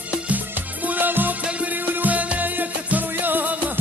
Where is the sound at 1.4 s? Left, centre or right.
Right.